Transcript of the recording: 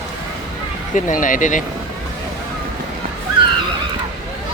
ขึ้นทางไหนทีนี้